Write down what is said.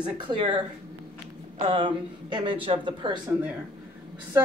A clear image of the person there. So.